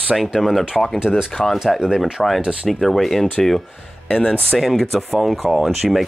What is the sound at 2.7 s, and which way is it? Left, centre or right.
Speech, centre.